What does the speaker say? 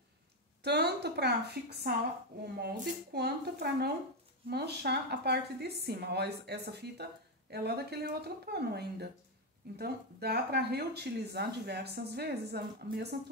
Tanto para fixar o molde, quanto para não manchar a parte de cima. Ó, essa fita é lá daquele outro pano ainda. Então, dá para reutilizar diversas vezes a mesma.